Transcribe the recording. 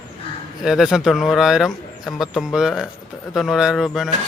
ഏകദേശം 90,000, 89, 90,000 രൂപയാണ്.